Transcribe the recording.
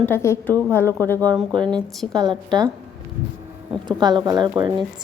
একটু ভালো করে গরম করে নিচ্ছি, কালারটা একটু কালো কালার করে নিচ্ছি।